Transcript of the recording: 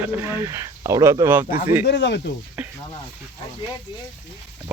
আমরা তো ভাবতেছি। আগুন ধরে যাবে তো। না না।